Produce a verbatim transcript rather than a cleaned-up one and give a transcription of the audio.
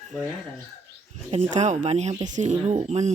เบอร์ยังไง เป็นเก้าบาดนี้เราไปซื้อลูกมัน